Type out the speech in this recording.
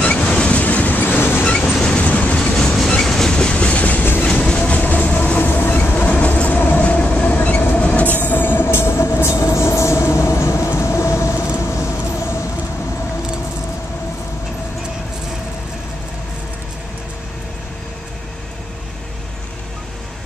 (no speech)